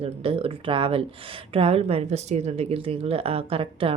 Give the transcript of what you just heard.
ഒരു travel manifest ചെയ്യുന്നുണ്ടെങ്കിൽ നിങ്ങൾ കറക്റ്റാണ്.